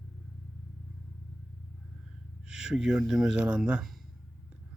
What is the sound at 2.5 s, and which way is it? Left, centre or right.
Speech, centre.